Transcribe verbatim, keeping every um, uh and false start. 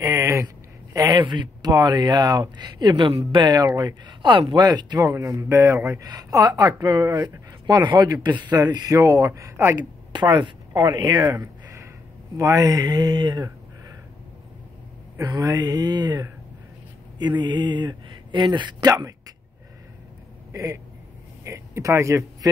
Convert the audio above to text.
And everybody else, even Bailey. I'm way stronger than Bailey. I, I could one hundred percent sure I can press on him. Right here. Right here. In here. In the stomach. If I can